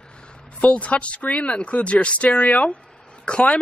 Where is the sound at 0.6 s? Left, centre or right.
Left.